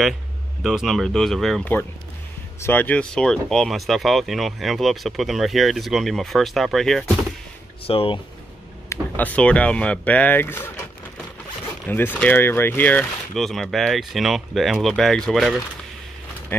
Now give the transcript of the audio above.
Okay, those numbers, those are very important. So I just sort all my stuff out, you know, envelopes, I put them right here. This is gonna be my first stop right here. So I sort out my bags in this area right here. Those are my bags, you know, the envelope bags or whatever.